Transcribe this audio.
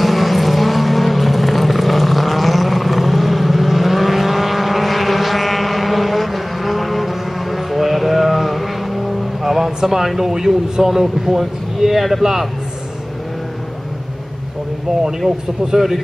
Så är det avancemang då, Jonsson upp på en fjärde plats. Så har vi en varning också på Söderqvist.